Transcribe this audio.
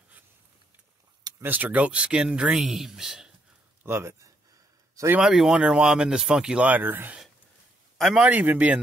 Mr. Goatskin Dreams. Love it. So you might be wondering why I'm in this funky lighter. I might even be in